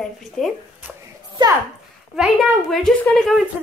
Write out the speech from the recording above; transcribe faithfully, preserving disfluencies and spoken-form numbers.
Everything. So, right now we're just gonna go into